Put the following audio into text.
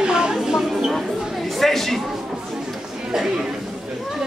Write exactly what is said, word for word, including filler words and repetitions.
Il s'agit.